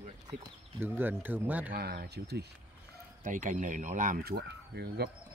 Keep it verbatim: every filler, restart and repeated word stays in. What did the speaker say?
Đứng gần thơm mát. Hoa chiếu thủy. Tay cành này nó làm chú ạ. Gốc.